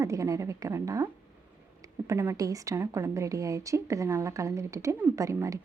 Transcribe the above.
அதிக நேரம் வைக்க வேண்டாம். இப்போ நம்ம டேஸ்ட்டான குழம்பு ரெடி ஆயிடுச்சு. இப்போ இதை நல்லா கலந்து விட்டுட்டு நம்ம பரிமாறி.